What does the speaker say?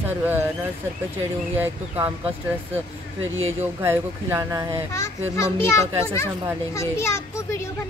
Sir पे चढ़ी हुई है, एक तो काम का स्ट्रेस, फिर ये जो गाय को खिलाना है, फिर मम्मी का कैसे संभालेंगे। हम भी आपको वीडियो।